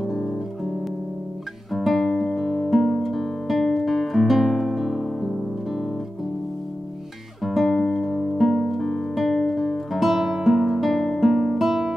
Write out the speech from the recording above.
(no speech)